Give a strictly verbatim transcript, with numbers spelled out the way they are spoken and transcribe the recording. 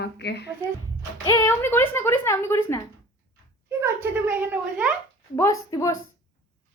ওকে। এ অমনি করিস না, করিস না, অমনি করিস না। কি করছো তুমি এখানে বসে? বস, তুই বস।